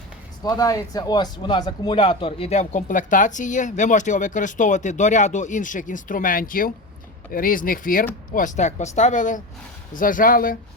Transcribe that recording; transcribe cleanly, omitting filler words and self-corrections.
Складається ось у нас акумулятор, іде в комплектації. Ви можете його використовувати до ряду інших інструментів різних фірм. Ось так поставили, зажали.